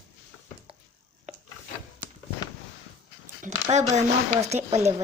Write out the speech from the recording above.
Тепер беремо простий олівець.